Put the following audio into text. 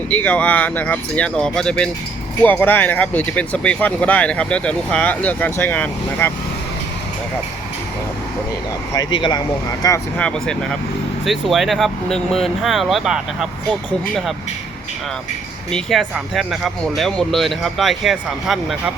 XLR นะครับ สัญญาณออกก็จะเป็นขั้วก็ได้นะครับ หรือจะเป็น speakon ก็ได้นะครับ แล้วแต่ลูกค้าเลือกการใช้งานนะครับ นะครับ ตัวนี้นะครับใครที่กำลังมองหา 95%นะครับ สวยๆนะครับ 1,500 บาทนะครับ โคตรคุ้มนะครับ มีแค่ 3 แท่นนะครับ หมดแล้วหมดเลยนะครับ ได้แค่ 3 ท่านนะครับ